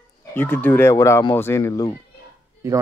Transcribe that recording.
You could do that with almost any loop. You don't